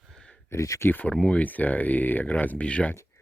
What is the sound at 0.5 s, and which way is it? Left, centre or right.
Speech, left.